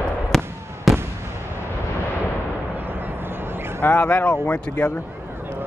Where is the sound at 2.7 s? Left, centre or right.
Right.